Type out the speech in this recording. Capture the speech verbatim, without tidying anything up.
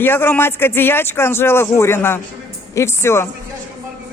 Я громадська діячка Анжела Гуріна. І все.